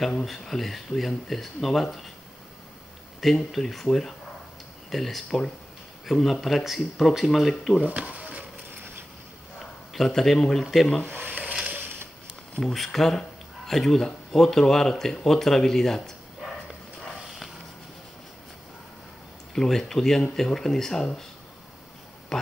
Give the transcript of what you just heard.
A los estudiantes novatos, dentro y fuera del ESPOL. En una próxima lectura trataremos el tema buscar ayuda, otro arte, otra habilidad. Los estudiantes organizados.